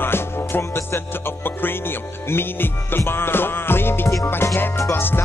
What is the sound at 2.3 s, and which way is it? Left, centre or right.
Music, left.